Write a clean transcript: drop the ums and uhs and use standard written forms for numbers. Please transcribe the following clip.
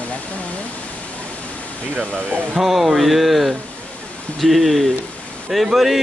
Mírala, baby. Oh yeah. Yeah. Hey, buddy.